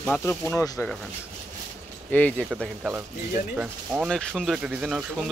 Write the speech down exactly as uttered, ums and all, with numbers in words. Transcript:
মাত্র পনেরোশো টাকা ফ্রেন্ডস। এই যে একটা দেখেন colour design friends, অনেক সুন্দর একটা ডিজাইন, অনেক সুন্দর।